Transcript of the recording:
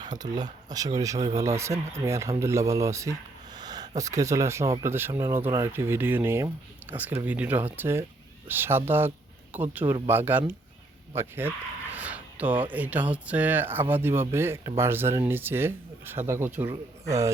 রহমতুল্লাহ। আশা করি সবাই ভালো আছেন। আমি আলহামদুলিল্লাহ ভালো আছি। আজকে চলে আসলাম আপনাদের সামনে নতুন আরেকটি ভিডিও নিয়ে। আজকের ভিডিওটা হচ্ছে সাদা কচুর বাগান বা ক্ষেত। তো এইটা হচ্ছে আবাদিভাবে একটা বাঁশঝাড়ের নিচে সাদা কচুর।